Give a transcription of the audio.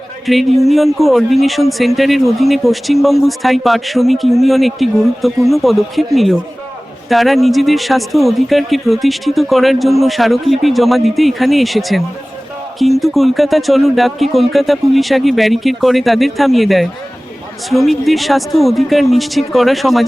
Trade union coordination সেন্টারের অধীনে পশ্চিমবঙ্গ স্থায়ী পাট শ্রমিক ইউনিয়ন একটি গুরুত্বপূর্ণ পদক্ষেপ নিল। তারা নিজেদের স্বাস্থ্য অধিকারকে প্রতিষ্ঠিত করার জন্য স্মারকলিপি জমা দিতে এখানে এসেছেন। কিন্তু কলকাতা চলো ডাককে কলকাতা পুলিশ আগে ব্যারিকেড করে তাদের থামিয়ে দেয়। শ্রমিকদের স্বাস্থ্য অধিকার নিশ্চিত করা সমাজের।